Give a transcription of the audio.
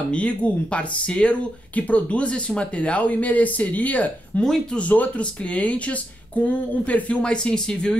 Amigo, um parceiro que produz esse material e mereceria muitos outros clientes com um perfil mais sensível.